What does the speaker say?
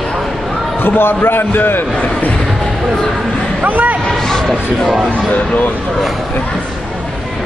Come on, Brandon. Wrong way. That's too far.